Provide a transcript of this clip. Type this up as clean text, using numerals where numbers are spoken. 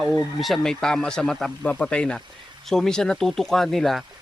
O minsan may tama sa mata, mapatay na. So minsan natutuka nila.